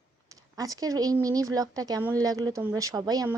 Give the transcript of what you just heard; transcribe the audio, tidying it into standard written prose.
আজকের এই মিনি ভ্লগটা কেমন লাগলো তোমরা সবাই আমার।